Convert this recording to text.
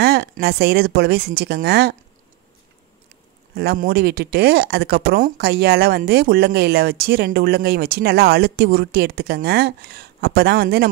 நான் செய்கிறது போலவே செஞ்சுக்கோங்க. நல்லா மூடி விட்டுட்டு அதுக்கப்புறம் கையால் வந்து உள்ளங்கையில் வச்சு ரெண்டு உள்ளங்கையும் வச்சு நல்லா அழுத்தி உருட்டி எடுத்துக்கோங்க. அப்போ தான் வந்து நம்ம.